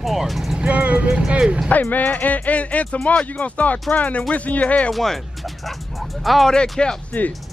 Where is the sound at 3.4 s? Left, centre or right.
Left.